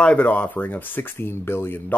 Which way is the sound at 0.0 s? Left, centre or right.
Centre.